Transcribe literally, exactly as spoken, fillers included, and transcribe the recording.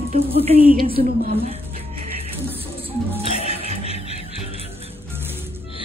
Ito, huwag kang higang sumama. Gusto ko sumama.